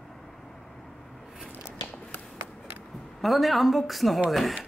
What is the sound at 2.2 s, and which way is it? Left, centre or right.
Run, centre.